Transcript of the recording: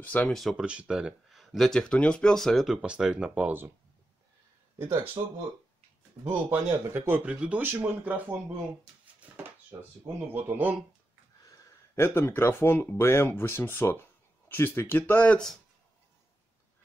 Сами все прочитали. Для тех, кто не успел, советую поставить на паузу. Итак, чтобы было понятно, какой предыдущий мой микрофон был. Сейчас, секунду, вот он. Это микрофон BM800. Чистый китаец.